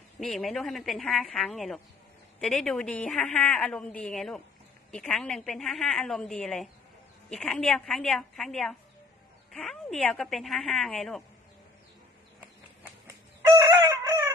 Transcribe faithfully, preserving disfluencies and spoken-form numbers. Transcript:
มีอีกไหมลูกให้มันเป็นห้าครั้งไงลูก จะได้ดูดีห้าห้าอารมณ์ดีไงลูก อีกครั้งหนึ่งเป็นห้าห้าอารมณ์ดีเลย อีกครั้งเดียว ครั้งเดียว ครั้งเดียว ครั้งเดียวก็เป็นห้าห้าไงลูก